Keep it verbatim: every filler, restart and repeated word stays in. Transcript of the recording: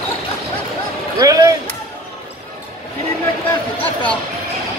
Really? He didn't make the basket. That's all.